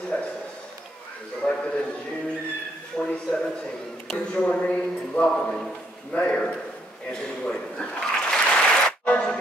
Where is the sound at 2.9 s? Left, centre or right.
Centre.